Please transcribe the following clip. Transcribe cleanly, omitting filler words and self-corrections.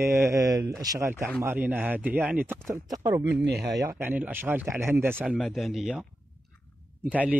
الأشغال تاع المارينا هذه يعني تقرب من النهاية، يعني الأشغال تاع الهندسة المدنية نتاع.